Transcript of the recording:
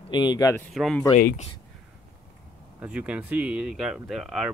And it got strong brakes. As you can see, there are